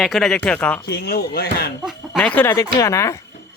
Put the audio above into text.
ม่ขึ้นได้จักเทื่อเกาะ คิงลูกเลยหั่น แม่ขึ้นได้จักเทื่อนะ